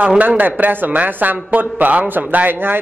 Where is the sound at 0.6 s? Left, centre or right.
Right.